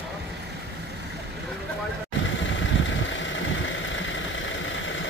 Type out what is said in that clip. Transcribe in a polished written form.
(no speech)